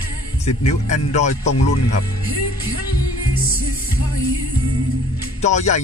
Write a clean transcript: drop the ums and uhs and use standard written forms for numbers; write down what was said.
10 นิ้ว Android ตรงรุ่นครับ จอใหญ่